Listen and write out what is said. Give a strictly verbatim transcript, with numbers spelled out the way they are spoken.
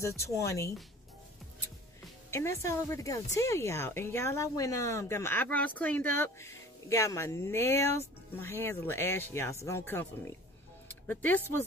A twenty. And that's all I really gotta tell y'all. And y'all, I went um got my eyebrows cleaned up, got my nails, my hands a little ashy, y'all, so don't come for me. But this was